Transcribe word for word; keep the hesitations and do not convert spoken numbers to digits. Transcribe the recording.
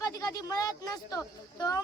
कधी कधी मरत नसतो तो.